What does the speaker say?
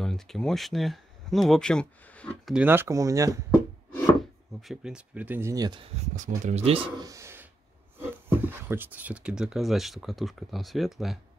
Довольно-таки мощные. Ну, в общем, к двенашкам у меня вообще, в принципе, претензий нет. Посмотрим здесь. Хочется все-таки доказать, что катушка там светлая.